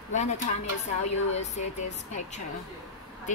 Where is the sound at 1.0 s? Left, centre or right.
Left.